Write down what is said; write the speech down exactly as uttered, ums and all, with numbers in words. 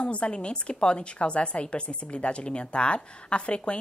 Os alimentos que podem te causar essa hipersensibilidade alimentar, a frequência.